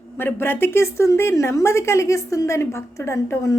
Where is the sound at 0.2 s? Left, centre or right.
Left.